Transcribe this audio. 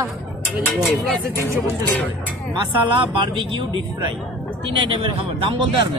এগুলো আছে 350 করে। মাসালা, barbecue, deep fry, তিন আইটেমের খাবার। দাম বলতে পারবেন?